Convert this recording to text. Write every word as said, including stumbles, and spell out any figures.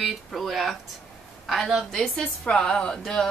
Great product. I love this. Is from the